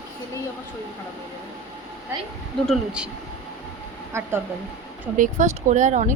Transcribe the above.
খেলেই আমার শরীর খারাপ হয়ে যাবে, তাই দুটো লুচি আর তরকারি। ব্রেকফাস্ট করে আর অনেক।